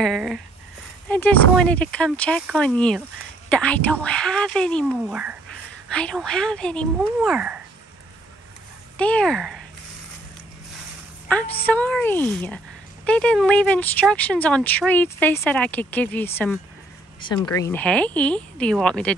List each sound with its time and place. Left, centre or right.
0.0 s speech: centre
8.9 s speech: centre
11.2 s a woman's voice: centre